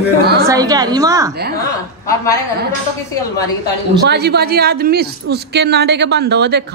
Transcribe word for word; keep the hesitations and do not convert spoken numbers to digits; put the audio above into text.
सही कह रही माँ। हाँ, और हमारे घर में ना तो किसी अलमारी की ताली। बाजी बाजी आदमी उसके नाड़े के बंद हो देखा।